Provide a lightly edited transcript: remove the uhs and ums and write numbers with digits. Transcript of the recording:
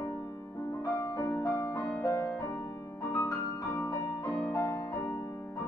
(no speech)